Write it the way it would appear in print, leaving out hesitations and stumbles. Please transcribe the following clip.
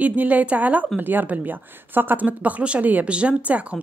بإذن الله تعالى مليار بالمية. فقط ما تبخلوش عليا بال j'aime تاعكم.